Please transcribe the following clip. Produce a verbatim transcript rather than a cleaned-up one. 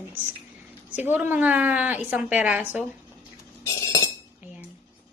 Siguro mga isang peraso. Ayan.